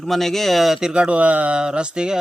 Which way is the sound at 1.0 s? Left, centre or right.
Right.